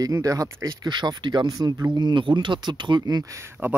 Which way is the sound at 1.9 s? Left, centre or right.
Right.